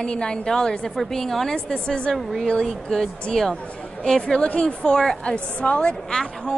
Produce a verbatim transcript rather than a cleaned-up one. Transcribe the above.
ninety-nine dollars. If we're being honest, this is a really good deal. If you're looking for a solid at-home